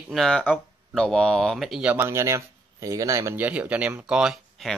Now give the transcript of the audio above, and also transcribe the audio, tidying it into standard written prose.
Ốc đầu bò made in Japan nha anh em. Thì cái này mình giới thiệu cho anh em coi hàng.